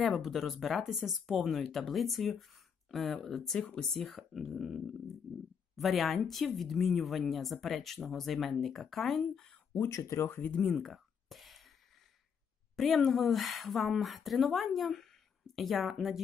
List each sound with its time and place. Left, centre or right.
0.0 s speech: centre
9.8 s speech: left
10.6 s a sound: centre
12.7 s speech: centre